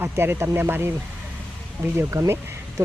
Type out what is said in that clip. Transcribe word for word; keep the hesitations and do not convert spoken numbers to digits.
અત્યારે તમને મારી વિડીયો ગમે તો.